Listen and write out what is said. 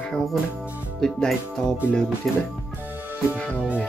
ហោងណាដូចដែកតពីលើមួយទៀតណាគឺប្រហោងឯង។